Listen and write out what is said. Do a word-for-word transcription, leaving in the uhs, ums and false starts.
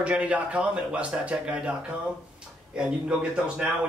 Jenny dot com and at wes that tech guy dot com. And you can go get those now.